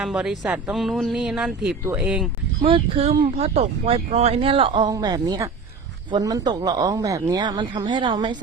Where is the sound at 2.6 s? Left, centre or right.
Right.